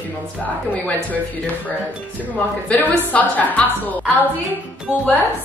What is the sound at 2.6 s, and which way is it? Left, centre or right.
A woman's voice, centre.